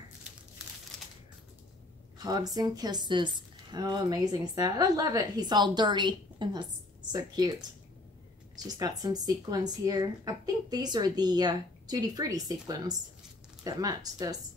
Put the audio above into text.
Hugs and kisses. How amazing is that? I love it. He's all dirty and that's so cute. She's got some sequins here. I think these are the Tutti Frutti sequins that match this.